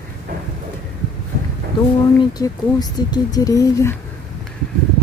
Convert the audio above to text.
Домики, кустики, деревья.